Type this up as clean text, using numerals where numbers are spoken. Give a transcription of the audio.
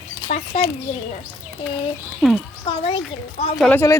পাঁচটা দিন না। কবলে গেল। চলো চলো।